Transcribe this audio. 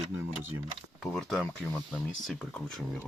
З'єднуємо роз'єми. Повертаємо клімат на місце і прикручуємо його.